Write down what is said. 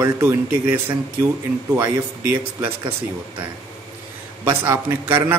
To integration Q into IF dx plus का सी होता है। बस आपने करना।